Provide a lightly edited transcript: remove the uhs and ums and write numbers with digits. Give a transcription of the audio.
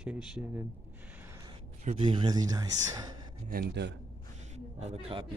And for being really nice, and all the copies.